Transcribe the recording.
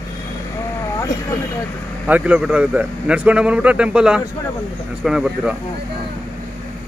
6 kilometre ಆಯ್ತು. 6 kilometre ಆಗುತ್ತೆ. ನಡ್ಸ್ಕೊಂಡೆ ಬಂದ್ಬಿಟ್ರಾ ಟೆಂಪಲ್ಲ? ನಡ್ಸ್ಕೊಂಡೇ ಬಂದ್ಬಿಟ್ಟು. ನಡ್ಸ್ಕೊಂಡೇ ಬರ್ತೀರಾ? ಹಾಂ.